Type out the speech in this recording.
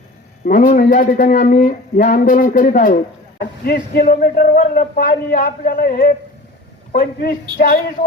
म्हणून या ठिकाणी आम्ही हे आंदोलन करीत आहोत. 30 किलोमीटर वरलं पाणी आपल्याला हे 25-40.